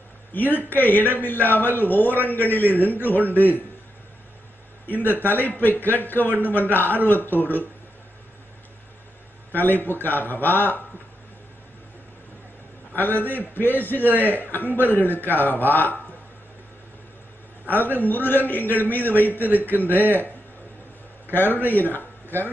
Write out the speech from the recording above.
இருக்க இடமில்லாமல் ஓரங்களிலே நின்று கொண்டு இந்த தலைப்பை கேட்க வேண்டும் என்ற ஆர்வத்தோடு, தலைப்புக்காகவா அல்லது பேசுகிற அன்பர்களுக்காகவா அல்லது முருகன் எங்கள் மீது வைத்திருக்கின்ற கருணையினா.